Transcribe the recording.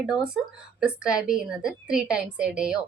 Dose prescribe ചെയ്യുന്നത് 3 times A ഡേയോ.